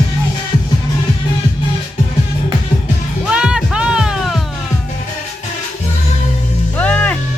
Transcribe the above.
ว้าว โอ้ย